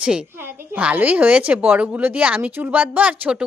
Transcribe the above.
হ্যাঁ, দেখি। ভালোই হয়েছে, বড়গুলো দিয়ে আমি চুল বাঁধবো আর ছোট।